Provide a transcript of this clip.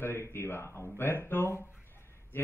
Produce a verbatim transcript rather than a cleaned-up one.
Directiva a Umberto.